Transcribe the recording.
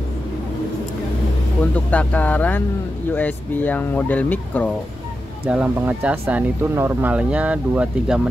Untuk takaran USB yang model mikro dalam pengecasan itu normalnya 2-3